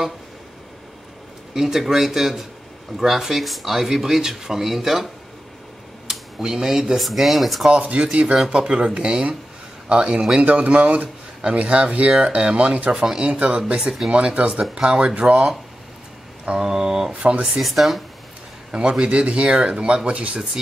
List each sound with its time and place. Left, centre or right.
1.5 s speech: centre
6.0 s a sound: centre
7.0 s speech: centre
7.8 s speech: right
13.8 s speech: centre
14.1 s speech: right
16.5 s speech: centre
17.6 s speech: centre
18.7 s speech: right